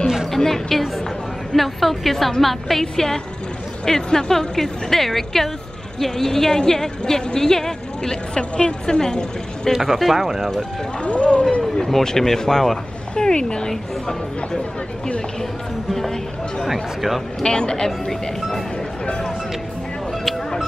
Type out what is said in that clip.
And there is no focus on my face, yeah. It's not focused. There it goes. Yeah, yeah, yeah, yeah, yeah, yeah, yeah. You look so handsome and I've got a flower now, look. Maud's give me a flower. Very nice. You look handsome today. Thanks, girl. And every day.